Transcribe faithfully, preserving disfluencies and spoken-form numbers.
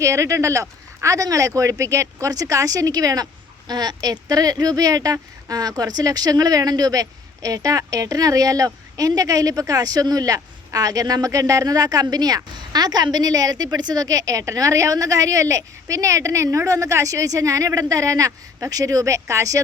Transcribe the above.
കയറിയിട്ടുണ്ടല്ലോ, അതുങ്ങളെ കൊഴിപ്പിക്കാൻ കുറച്ച് കാശ് എനിക്ക് വേണം. എത്ര രൂപയായിട്ടാ? കുറച്ച് ലക്ഷങ്ങൾ വേണം രൂപേ. ഏട്ടാ, ഏട്ടനറിയാലോ എന്റെ കയ്യിലിപ്പോൾ കാശൊന്നുമില്ല. ആകെ നമുക്കുണ്ടായിരുന്നത് ആ കമ്പനിയാ. ആ കമ്പനി ലേലത്തിൽ പിടിച്ചതൊക്കെ ഏട്ടനും അറിയാവുന്ന കാര്യമല്ലേ. പിന്നെ ഏട്ടൻ എന്നോട് വന്ന് കാശ് ചോദിച്ചാൽ ഞാൻ എവിടെ തരാനാ? പക്ഷെ രൂപേ, കാശ്.